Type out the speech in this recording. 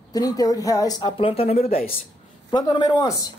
R$ 38 a planta número 10. Planta número 11.